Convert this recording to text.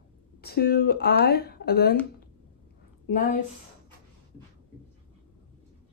2I, and then nice.